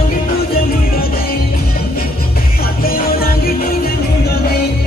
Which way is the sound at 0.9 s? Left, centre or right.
Left.